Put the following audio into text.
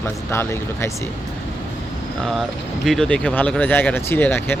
মাছ, ডাল এগুলো খাইছি। আর ভিডিও দেখে ভালো করে জায়গাটা চিনে রাখেন।